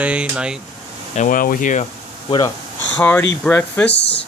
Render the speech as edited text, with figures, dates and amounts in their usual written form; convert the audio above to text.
Night, and we're over here with a hearty breakfast.